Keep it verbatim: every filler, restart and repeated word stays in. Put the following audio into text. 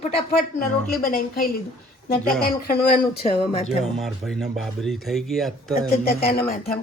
ફટાફટ ને રોટલી બનાવીને ખાઈ લીધું ને ટકાને ખણવાનું છે હવે માથામાં. જો અમાર ભાઈને બાબરી થઈ ગઈ આજ તો. અત્યારે ટકાના માથામાં.